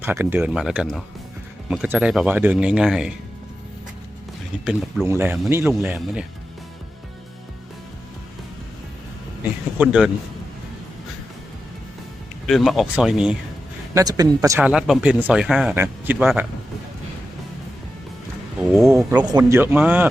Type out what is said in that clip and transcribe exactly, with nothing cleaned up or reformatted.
พากันเดินมาแล้วกันเนาะ มันก็จะได้แบบว่าเดินง่ายๆอันนี้เป็นแบบโรงแรมมะนี่โรงแรมมะเนี่ย นี่ทุกคนเดิน เดินมาออกซอยนี้ น่าจะเป็นประชารัฐบำเพ็ญซอยห้านะ คิดว่า โอ้แล้วคนเยอะมาก